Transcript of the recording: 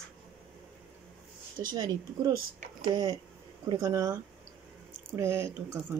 私はリップグロスってこれかな、これとかか。